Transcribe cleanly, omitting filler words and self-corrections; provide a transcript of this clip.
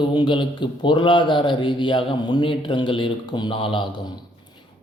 உங்களுக்கு பொருளாதார ரீதியாக முன்னேற்றங்கள் இருக்கும் நாளாகும்.